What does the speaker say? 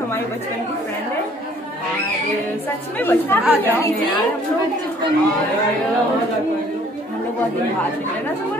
हमारी बचपन की फ्रेंड है और सच में बचपन की फ्रेंड है यार हम लोग। और हम लोग बहुत दिन बाद मिले ना।